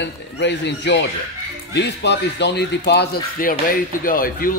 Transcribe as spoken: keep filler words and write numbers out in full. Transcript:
Raised in Georgia. These puppies don't need deposits. They are ready to go. If you